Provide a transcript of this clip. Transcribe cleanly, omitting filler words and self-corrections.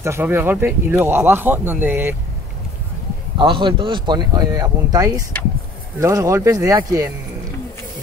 Vuestros propios golpes y luego abajo, donde abajo del todo apuntáis los golpes de a quien.